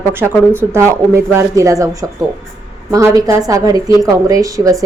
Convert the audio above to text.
पक्षाकडून सुद्धा उमेदवार दिला जाऊ शकतो. महाविकास आघाडीतील काँग्रेस, शिवसेना.